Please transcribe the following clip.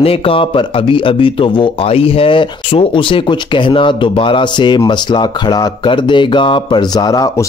का, पर अभी अभी तो वो आई है, सो उसे कुछ कहना दोबारा से मसला खड़ा कर देगा। पर ज़ारा उस